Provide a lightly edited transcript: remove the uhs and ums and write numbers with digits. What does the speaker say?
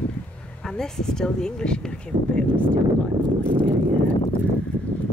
And this is still the English looking bit. We've still got a long way to go yet.